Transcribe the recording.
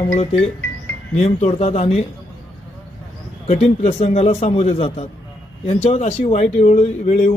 त्यामुळं ते नियम तोडतात आणि कठीण प्रसंगाला सामोरे जातात. यांच्यावर अशी वाईट वेळ येऊ.